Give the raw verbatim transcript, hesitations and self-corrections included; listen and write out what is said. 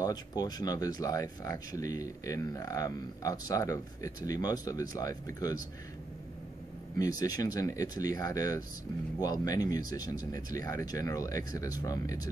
Large portion of his life actually in um, outside of Italy, most of his life, because musicians in Italy had a, well, many musicians in Italy had a general exodus from Italy.